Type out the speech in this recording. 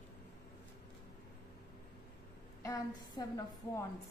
And Seven of Wands.